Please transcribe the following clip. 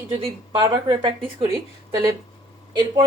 যদি বারবার করে প্র্যাকটিস করি, তাহলে এরপর।